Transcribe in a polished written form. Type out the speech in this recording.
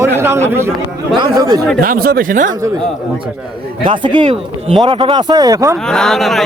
নামছো বেশি না? গাছে কি মরা টরা আছে এখন?